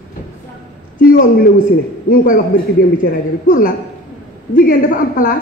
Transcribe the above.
Ci yoon wi la wasine, ñu ngi koy wax barki démb ci rajo bi. Pour la jigéen dafa am place.